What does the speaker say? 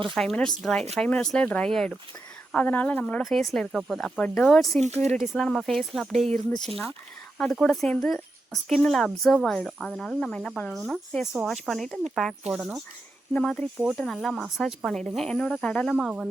ஒரு 5 minutes try, 5 மினிட்ஸ்லேயே try ஆகிடும். அதனால் நம்மளோட ஃபேஸில் இருக்க போகுது. அப்போ டர்ட்ஸ், இம்ப்யூரிட்டிஸ்லாம் நம்ம ஃபேஸில் அப்படியே இருந்துச்சுன்னா அது கூட சேர்ந்து ஸ்கின்னில் அப்சர்வ் ஆகிடும். அதனால் நம்ம என்ன பண்ணணும்னா ஃபேஸ் வாஷ் பண்ணிவிட்டு இந்த பேக் போடணும். இந்த மாதிரி போட்டு நல்லா மசாஜ் பண்ணிவிடுங்க. என்னோடய கடலை மாவு வந்து.